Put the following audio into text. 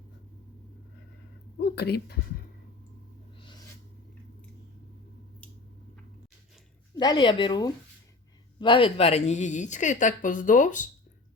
Укріп. Далі я беру два відварені яєчка і так поздовж.